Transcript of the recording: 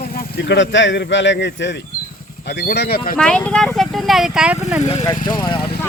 ఇక్కడ వస్తే 5 రూపాయలు ఇంకా ఇచ్చేది. అది కూడా ఇంకా కష్టం. మా ఇంటికాడ చెట్టు ఉంది, అది కాయకుండా ఉంది. కష్టం అది.